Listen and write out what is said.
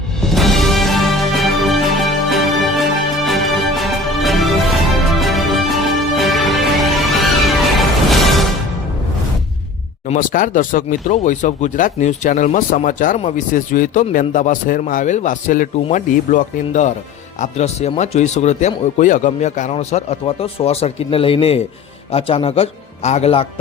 નમસ્કાર દર્શક મિત્રો, voice of Gujarat news ચેનલમાં સમાચારમાં વિશેષ જોઈએ તો મહેમદાવાદ શહેરમાં આવેલ વાત્સલ્ય 2માં ડી બ્લોકની અંદર આપ દ્રશ્યમાં જોઈ શકો છો તેમ કોઈ અગમ્ય કારણોસર અથવા તો શોર્ટ સર્કિટને લઈને અચાનક જ આગ લાગતા.